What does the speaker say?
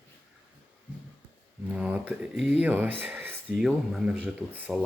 От, і ось стіл, у мене вже тут салат.